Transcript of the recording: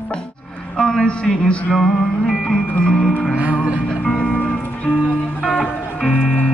All I see is lonely people in crowd.